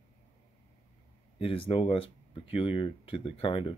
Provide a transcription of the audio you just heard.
It is no less peculiar to the kind of